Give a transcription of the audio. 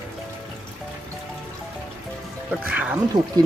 แต่ขามันถูกกิน